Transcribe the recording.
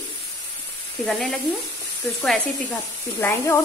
पिघलने लगी है, तो इसको ऐसे ही पिघलाएंगे और।